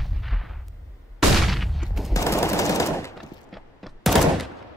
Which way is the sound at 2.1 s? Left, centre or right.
Centre.